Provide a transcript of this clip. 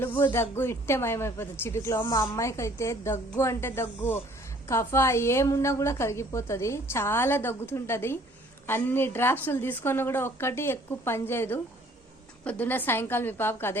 జలుబు దగ్గు ఇట్టే మాయమైపోతుంది చిటికలో. మా అమ్మాయికి అయితే దగ్గు అంటే దగ్గు, కఫ ఏమున్నా కూడా కరిగిపోతుంది. చాలా దగ్గుతుంటుంది. అన్ని డ్రాప్స్లు తీసుకున్నా కూడా ఒక్కటి ఎక్కువ పనిచేయదు. పొద్దున్న సాయంకాలం మీ పాపకు అదే.